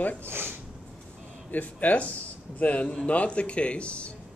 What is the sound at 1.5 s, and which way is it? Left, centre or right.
Speech, left.